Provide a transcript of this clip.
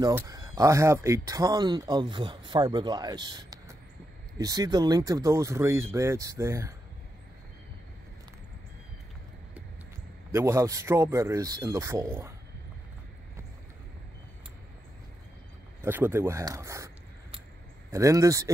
I have a ton of fiberglass. You see the length of those raised beds there? They will have strawberries in the fall. That's what they will have. And in this